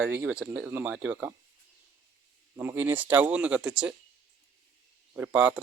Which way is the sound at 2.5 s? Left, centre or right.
Centre.